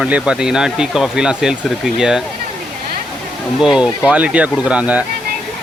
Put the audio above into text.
பார்த்தீங்கன்னா tea காஃபிலாம் sales இருக்குங்க. ரொம்ப குவாலிட்டியாக கொடுக்குறாங்க.